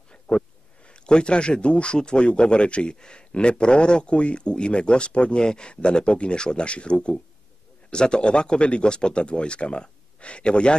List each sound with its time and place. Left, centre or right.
0.3 s speech: left
5.4 s speech: left